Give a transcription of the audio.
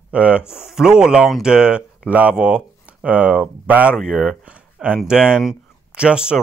flow along the lava barrier and then just